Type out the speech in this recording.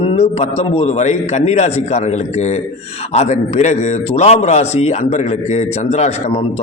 1/19 வரை கன்னிராசிக்காரர்களுக்கு, அதன் பிறகு துலாம் ராசி அன்பர்களுக்கு சந்திராஷ்டமம்.